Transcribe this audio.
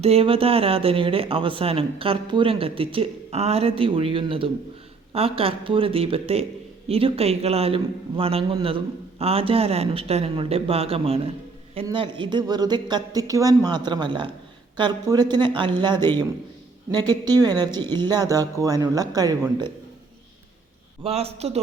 ദേവതാരാധനയുടെ അവസാനം കർപ്പൂരം കത്തിച്ച് ആരതി ഉഴിയുന്നതും ആ കർപ്പൂര ദീപത്തെ ഇരു കൈകളാലും വണങ്ങുന്നതും ആചാരാനുഷ്ഠാനങ്ങളുടെ ഭാഗമാണ്. എന്നാൽ ഇത് വെറുതെ കത്തിക്കുവാൻ മാത്രമല്ല, കർപ്പൂരത്തിന് അല്ലാതെയും നെഗറ്റീവ് എനർജി ഇല്ലാതാക്കുവാനുള്ള കഴിവുണ്ട്. വാസ്തു.